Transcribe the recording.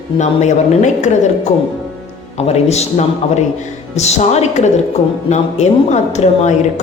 நம்மை அவர் நினைக்கிறதற்கும் நாம் அவரை விசாரிக்கிறதற்கும் நாம் எம்மாத்திரமாய் இருக்க.